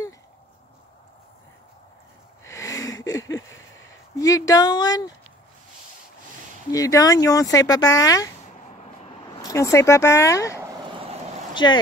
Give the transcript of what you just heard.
You done? You done? You want to say bye-bye? You want to say bye-bye? Jay.